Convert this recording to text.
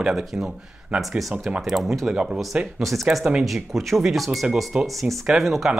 Olhada aqui na descrição que tem um material muito legal para você. Não se esquece também de curtir o vídeo se você gostou, se inscreve no canal.